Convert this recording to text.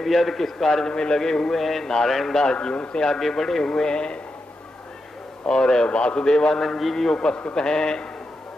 भी अधिक इस कार्य में लगे हुए हैं, नारायण दास जी उनसे आगे बढ़े हुए हैं और वासुदेवानंद जी भी उपस्थित हैं।